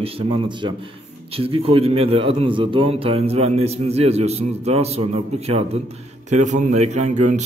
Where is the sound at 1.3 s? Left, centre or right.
Right.